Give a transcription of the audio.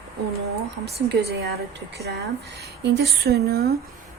Unu hamısını gözə yarı tökürəm. İndi suyunu.